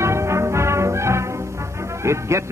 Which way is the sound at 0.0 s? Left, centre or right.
Right.